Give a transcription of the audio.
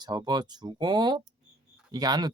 접어주고 이게 안으로.